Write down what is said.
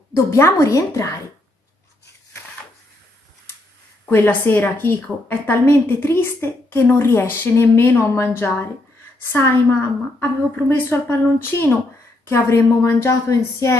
Dobbiamo rientrare. Quella sera Kiko è talmente triste che non riesce nemmeno a mangiare. Sai, mamma, avevo promesso al palloncino che avremmo mangiato insieme.